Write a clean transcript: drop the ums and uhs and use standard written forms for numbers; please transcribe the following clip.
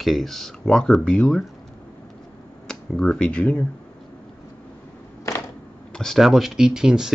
Case. Walker Buehler, Griffey Jr. Established 1860.